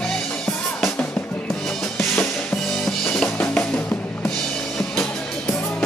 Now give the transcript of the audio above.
(no speech)